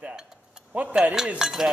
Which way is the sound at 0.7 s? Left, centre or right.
Right.